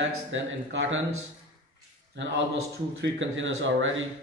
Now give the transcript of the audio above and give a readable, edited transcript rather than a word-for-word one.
Then in cartons, and almost 2-3 containers already.